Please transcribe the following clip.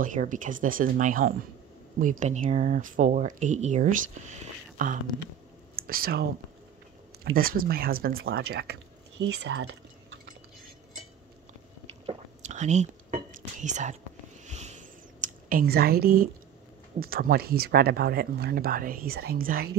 Here because this is my home. We've been here for 8 years. So this was my husband's logic. He said, honey, he said, anxiety, from what he's read about it and learned about it, he said anxiety